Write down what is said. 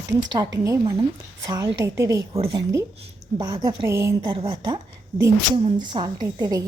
స్టార్టింగే మనం సాల్ట్ అయితే వేయకూడదండి. బాగా ఫ్రై అయిన తర్వాత దించే ముందు సాల్ట్ అయితే వేయాలి.